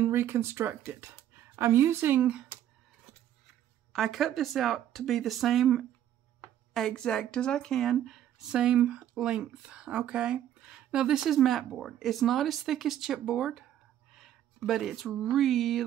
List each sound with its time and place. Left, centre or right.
0.0 s speech: right
2.2 s speech: right
3.9 s speech: centre
6.9 s speech: centre
7.8 s speech: centre
8.2 s speech: centre
14.7 s speech: centre